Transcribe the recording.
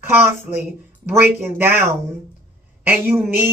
constantly breaking down, and you need